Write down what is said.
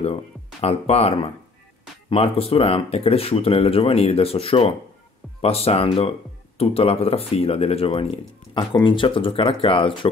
Al Parma. Marcus Thuram è cresciuto nelle giovanili del Sochaux, passando tutta la trafila delle giovanili. Ha cominciato a giocare a calcio.